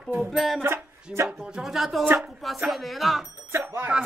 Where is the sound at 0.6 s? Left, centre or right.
Right.